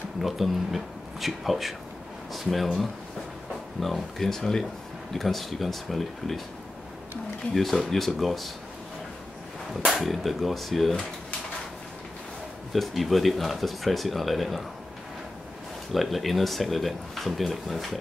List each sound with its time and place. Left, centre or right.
0.2 s speech: centre
7.5 s speech: centre
10.0 s speech: centre
12.7 s speech: centre
15.9 s speech: centre